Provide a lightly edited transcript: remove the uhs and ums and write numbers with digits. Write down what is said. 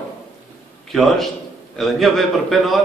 Kjo është edhe një vepër penale.